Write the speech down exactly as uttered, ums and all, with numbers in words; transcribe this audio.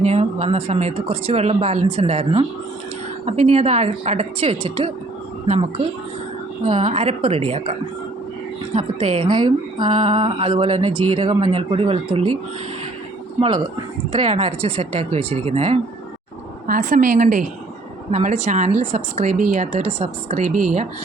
വന്ന സമയത്ത് കുറച്ച് വെള്ളം ബാലൻസ് ഉണ്ടായിരുന്നു. അപ്പം ഇനി അത് അടച്ച് വെച്ചിട്ട് നമുക്ക് അരപ്പ് റെഡിയാക്കാം. അപ്പോൾ തേങ്ങയും അതുപോലെ തന്നെ ജീരകം, മഞ്ഞൾപ്പൊടി, വെളുത്തുള്ളി, മുളക് ഇത്രയാണ് അരച്ച് സെറ്റാക്കി വെച്ചിരിക്കുന്നത്. ആ സമയം കൊണ്ടേ നമ്മുടെ ചാനൽ സബ്സ്ക്രൈബ് ചെയ്യാത്തവർ സബ്സ്ക്രൈബ് ചെയ്യുക.